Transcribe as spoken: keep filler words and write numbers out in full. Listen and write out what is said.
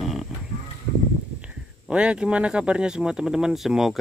Oh ya, gimana kabarnya semua teman-teman? Semoga